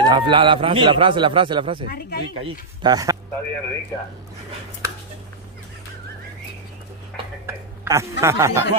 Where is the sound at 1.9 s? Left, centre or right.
Left.